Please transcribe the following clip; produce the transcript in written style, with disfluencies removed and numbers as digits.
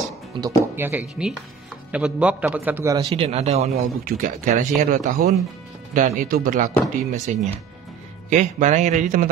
Untuk boxnya kayak gini, dapat box, dapat kartu garansi, dan ada manual book juga. Garansinya 2 tahun dan itu berlaku di mesinnya. Oke, barangnya ready teman-teman.